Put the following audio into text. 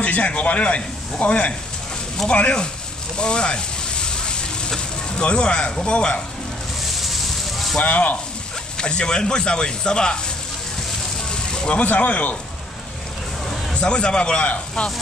几钱？500你来，500块钱，500了，500块来，来过来，500块，过来哦，啊，一份买三份300，我买3百哟，3份300无来啊。好。